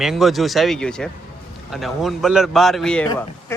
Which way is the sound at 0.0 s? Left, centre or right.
Centre.